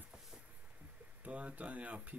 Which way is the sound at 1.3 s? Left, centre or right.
Right.